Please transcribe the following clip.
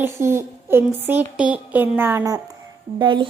Delhi NCT എന്നാണ്. ഡൽഹി.